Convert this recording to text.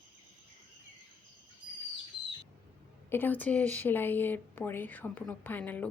এটা হচ্ছে সেলাইয়ের পরে সম্পূর্ণ ফাইনাল লুক।